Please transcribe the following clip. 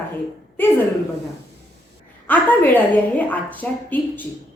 आहे, ते जरूर बघा. आता वेळ आली आहे आजच्या टीपची.